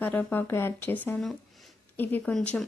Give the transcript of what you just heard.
కరివేపాకు యాడ్ చేశాను. ఇవి కొంచెం.